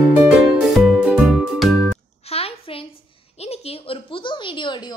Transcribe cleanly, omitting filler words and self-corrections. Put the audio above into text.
Hi friends, இன்னைக்கு ஒரு புது வீடியோ.